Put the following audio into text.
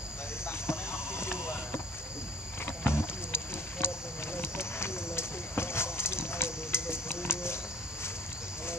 តែដាក់ប៉ុណ្ណេះអស់ពីយូរ។